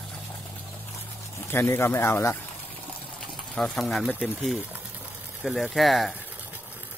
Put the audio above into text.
แค่นี้ก็ไม่เอาละ เขาทำงานไม่เต็มที่ ก็เหลือแค่